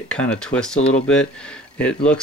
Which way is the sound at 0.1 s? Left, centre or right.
Centre.